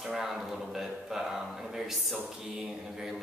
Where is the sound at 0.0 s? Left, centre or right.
Centre.